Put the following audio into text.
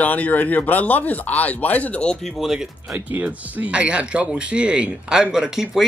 Johnny right here, but I love his eyes. Why is it the old people when they get... I can't see. I have trouble seeing. I'm going to keep waiting.